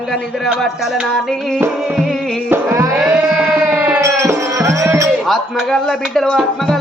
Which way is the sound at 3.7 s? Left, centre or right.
Right.